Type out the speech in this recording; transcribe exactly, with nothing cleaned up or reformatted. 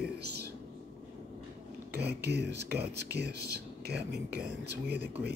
God gives, God's gifts, Gatling guns, we are the great.